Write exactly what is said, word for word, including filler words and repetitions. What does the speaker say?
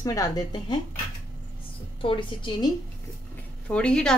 इसमें डाल देते हैं थोड़ी सी चीनी, थोड़ी ही डाल।